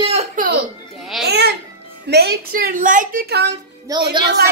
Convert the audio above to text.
And make sure to like the comment. No, no.